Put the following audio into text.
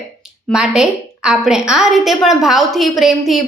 માટે આપણે આ રીતે પણ ભાવથી, પ્રેમથી.